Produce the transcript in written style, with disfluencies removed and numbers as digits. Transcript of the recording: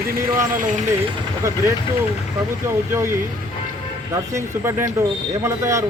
విధి నిర్వహణలో ఉండి ఒక గ్రేడ్ 2 ప్రభుత్వ ఉద్యోగి నర్సింగ్ సూపరింటెండెంట్ హేమలత గారు.